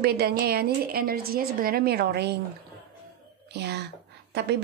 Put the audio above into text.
Bedanya ya, ini energinya sebenarnya mirroring ya, tapi.